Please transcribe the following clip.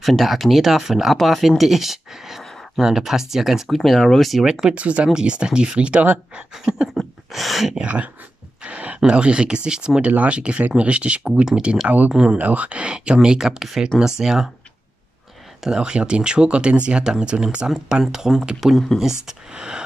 Von der Agnetha von ABBA, finde ich. Na, da passt sie ja ganz gut mit der Rosie Redwood zusammen, die ist dann die Frida. Ja. Und auch ihre Gesichtsmodellage gefällt mir richtig gut mit den Augen und auch ihr Make-up gefällt mir sehr. Dann auch hier den Choker, den sie hat, der mit so einem Samtband drum gebunden ist.